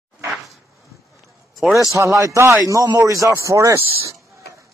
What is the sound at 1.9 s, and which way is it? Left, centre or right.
Speech, right.